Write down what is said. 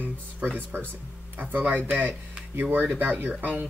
For this person. I feel like that you're worried about your own.